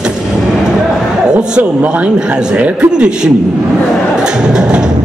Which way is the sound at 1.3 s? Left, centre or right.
Centre.